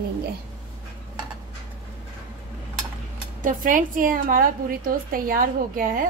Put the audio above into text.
लेंगे। तो फ्रेंड्स, ये हमारा बुरितोस तैयार हो गया है।